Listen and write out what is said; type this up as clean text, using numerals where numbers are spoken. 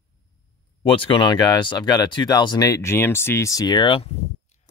What's going on, guys? I've got a 2008 GMC Sierra.